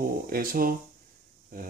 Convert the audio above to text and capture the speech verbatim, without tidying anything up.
에서.